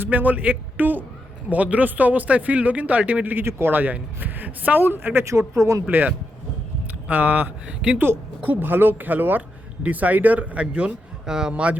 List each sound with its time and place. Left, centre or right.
0.0 s a man's voice: right
3.3 s speech: right
3.8 s a man's voice: right
5.2 s speech: right
7.1 s a man's voice: right
7.9 s a man's voice: right
11.3 s speech: centre